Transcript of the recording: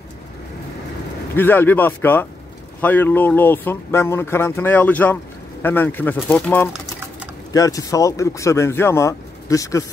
Güzel bir baska. Hayırlı uğurlu olsun. Ben bunu karantinaya alacağım. Hemen kümese sokmam. Gerçi sağlıklı bir kuşa benziyor ama dışkısı.